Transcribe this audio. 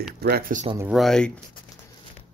Breakfast on the right.